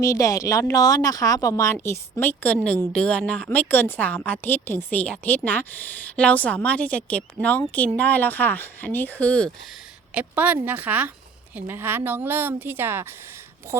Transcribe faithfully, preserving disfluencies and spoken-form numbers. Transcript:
มีแดดร้อนๆนะคะ ประมาณอีกไม่เกิน หนึ่ง เดือนนะไม่เกิน สาม อาทิตย์ถึง สี่ อาทิตย์นะ เราสามารถที่จะเก็บน้องกินได้แล้วค่ะ อันนี้คือ แอปเปิลนะคะ เห็นไหมคะ น้องเริ่มที่จะ